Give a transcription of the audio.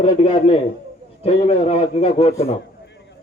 రెడ్డి గారిని స్టేజ్ మీద రావాల్సిందిగా కోరుతున్నాం.